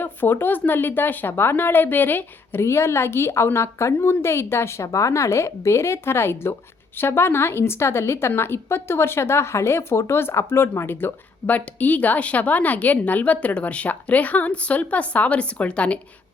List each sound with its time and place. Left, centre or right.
0.0 s a woman's voice: left